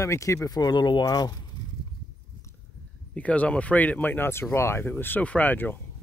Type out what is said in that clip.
Let me keep it for a little while because I'm afraid it might not survive. It was so fragile.